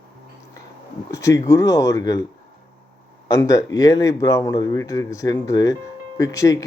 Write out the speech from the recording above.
ஸ்ரீ குரு அவர்கள் அந்த ஏழை பிராமணர் வீட்டிற்கு சென்று பிக்ஷை.